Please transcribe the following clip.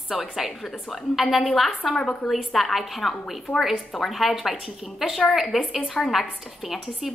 So excited for this one. And then the last summer book release that I cannot wait for is Thornhedge by T. Kingfisher. This is her next fantasy